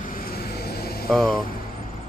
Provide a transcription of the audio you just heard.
Oo.